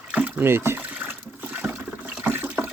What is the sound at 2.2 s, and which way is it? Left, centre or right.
Toilet flush, right.